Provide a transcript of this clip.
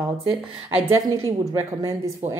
About it. I definitely would recommend this for